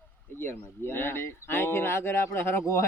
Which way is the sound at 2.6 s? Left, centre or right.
Left.